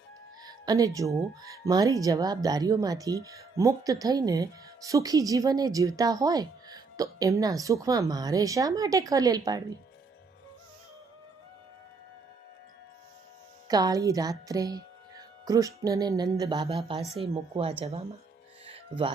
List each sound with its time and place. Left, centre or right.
0.4 s speech: centre
13.7 s speech: centre